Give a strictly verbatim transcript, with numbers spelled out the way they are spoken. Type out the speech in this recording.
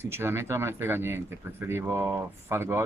Sinceramente non me ne frega niente, preferivo far gol.